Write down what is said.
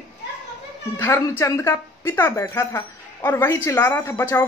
धर्मचंद का पिता बैठा था और वही चिल्ला रहा था, बचाओ।